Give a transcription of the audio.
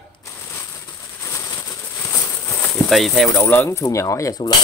Thì tùy theo độ lớn, su nhỏ và su lớn.